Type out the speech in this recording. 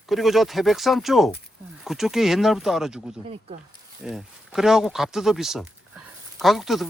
그리고 저 태백산 쪽 그쪽에 옛날부터 알아주거든. 그러니까. 예. 그래갖고 값도 더 비싸. 가격도 더.